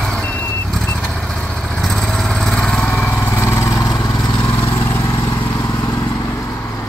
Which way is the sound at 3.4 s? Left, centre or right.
Left.